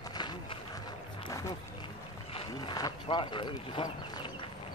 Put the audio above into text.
Good stuff. You didn't try it, right? Did you try?